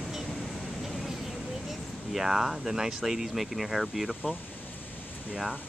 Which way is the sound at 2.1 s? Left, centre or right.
Centre.